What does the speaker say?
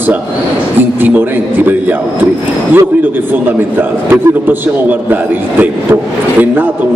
Intimorenti per gli altri, io credo che è fondamentale, per cui non possiamo guardare il tempo. È nata